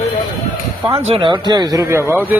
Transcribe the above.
528 રૂપિયા ભાવ છે.